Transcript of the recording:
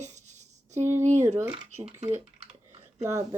Birleştiriyorum çünkü lazım.